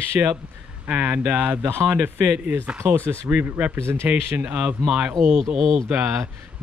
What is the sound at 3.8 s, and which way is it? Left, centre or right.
Speech, right.